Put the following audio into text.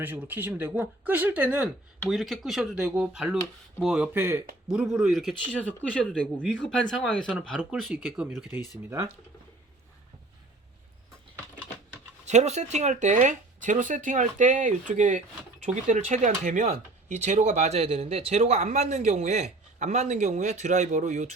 식으로 키시면 되고, 끄실 때는 뭐 이렇게 끄셔도 되고 발로 뭐 옆에 무릎으로 이렇게 치셔서 끄셔도 되고, 위급한 상황에서는 바로 끌 수 있게끔 이렇게 돼 있습니다. 제로 세팅할 때 이쪽에 조기대를 최대한 대면 이 제로가 맞아야 되는데, 제로가 안 맞는 경우에 드라이버로 이